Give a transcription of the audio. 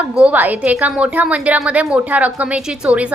गोवा येथे एका मोठ्या मंदिरामध्ये मोठ्या रकमेची चोरी.